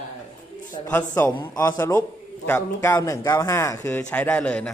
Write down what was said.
ผสมออสรุปกับ 9195 คือใช้ได้เลยนะ